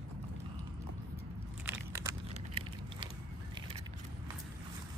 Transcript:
(no speech)